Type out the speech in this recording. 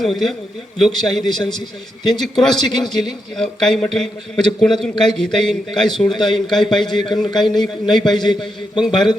होते लोकशाही देशांची, त्यांची क्रॉस चेकिंग केली. काही मटेरियल म्हणजे कोणातून काय घेता येईल, काय सोडता येईल, काय पाहिजे, काय नाही नाही पाहिजे. मग भारत.